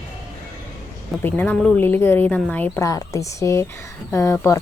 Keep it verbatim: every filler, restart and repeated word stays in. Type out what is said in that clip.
പിന്നെ നമ്മൾ ഉള്ളിൽ കയറി നന്നായി പ്രാർത്ഥിച്ച്. പുറത്ത്.